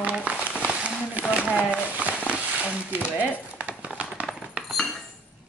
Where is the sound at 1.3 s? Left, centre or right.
Right.